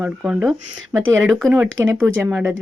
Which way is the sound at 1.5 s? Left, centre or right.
Right.